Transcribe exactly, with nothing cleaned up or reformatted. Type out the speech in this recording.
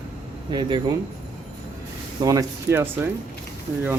এই দেখুন, অনেক কি আছে। এই।